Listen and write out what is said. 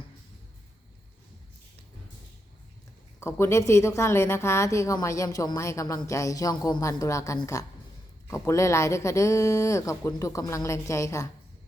ขอบคุณ FC ทุกท่านเลยนะคะ ที่เข้ามาเยี่ยมชมมาให้กำลังใจช่องโคมพันตุลากันค่ะ ขอบคุณหลายๆด้วยค่ะเด้อขอบคุณทุกกำลังแรงใจค่ะ